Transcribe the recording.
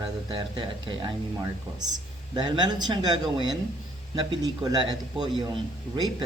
Duterte at kay Imee Marcos. Dahil meron siyang gagawin na pelikula, ito po yung Rapist.